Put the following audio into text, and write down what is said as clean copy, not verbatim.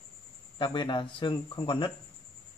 Đặc biệt là xương không còn nứt.